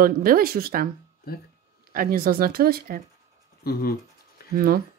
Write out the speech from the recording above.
Byłeś już tam. Tak? A nie zaznaczyłeś E. Mhm. No.